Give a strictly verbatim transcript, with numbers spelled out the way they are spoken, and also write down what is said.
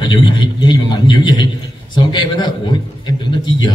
Dữ vậy, dây mà mạnh dữ vậy. Xong cái em mới nói ủa em tưởng nó chỉ giỡn.